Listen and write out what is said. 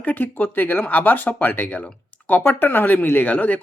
ঠিক করতে গেলাম, আবার সব পাল্টে গেল। কপারটা না হলে মিলে গেল।